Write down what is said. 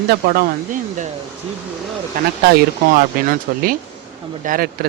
இந்த படம் வந்து இந்த ஜிபியூவில் ஒரு கனெக்டாக இருக்கும் அப்படின்னு சொல்லி நம்ம டேரக்டர்.